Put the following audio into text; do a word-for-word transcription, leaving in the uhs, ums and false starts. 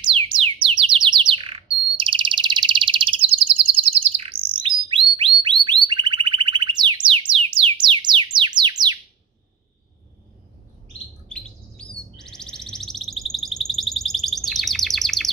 (no speech)